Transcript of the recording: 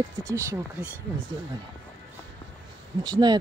Татищева красиво сделали. Начиная